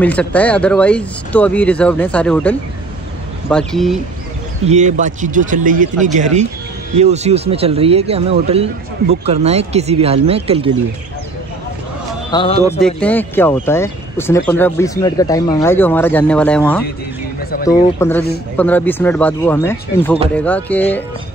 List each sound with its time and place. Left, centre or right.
0.0 s speech: centre
4.6 s speech: centre
12.3 s speech: centre